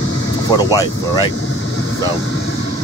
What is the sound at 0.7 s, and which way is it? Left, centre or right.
Speech, centre.